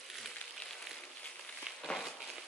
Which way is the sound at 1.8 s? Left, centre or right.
Centre.